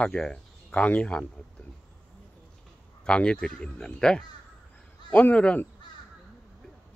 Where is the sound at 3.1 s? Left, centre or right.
Centre.